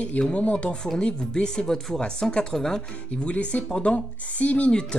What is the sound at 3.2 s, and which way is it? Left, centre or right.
Speech, left.